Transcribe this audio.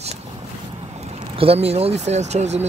Because, I mean, OnlyFans turns them